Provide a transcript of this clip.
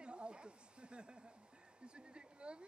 Autos. Siehst du die dicken Löwen?